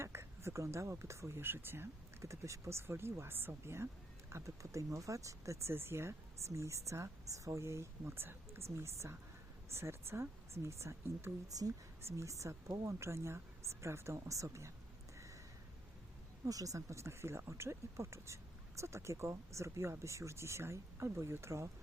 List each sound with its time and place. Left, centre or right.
0.0 s speech: right
2.2 s speech: right
5.7 s speech: right
11.4 s speech: right
12.0 s speech: right
16.5 s speech: right